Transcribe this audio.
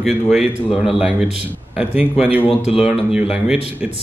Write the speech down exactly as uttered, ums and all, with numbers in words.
Good way to learn a language. I think when you want to learn a new language, it's